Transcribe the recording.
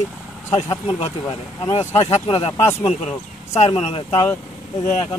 6-7 মণ হতে পারে, আমরা 6-7 মণ 5 মণ করে হোক, 4 মণ হোক, তাও এই যে এখন।